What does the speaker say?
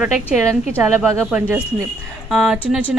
Protect చేయడానికి చాలా బాగా పనిచేస్తుంది. చిన్న చిన్న.